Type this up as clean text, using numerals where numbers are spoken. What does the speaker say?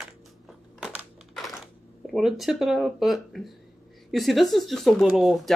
I don't want to tip it out, but you see, this is just a little